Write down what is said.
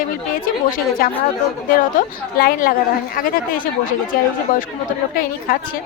Table পেয়েছি, বসে গেছি। আমাদের অত লাইন লাগাতে হয়নি, আগে থাকতে এসে বসে গেছি। আর এই যে বয়স্ক মতন লোকটা, ইনি খাচ্ছেন।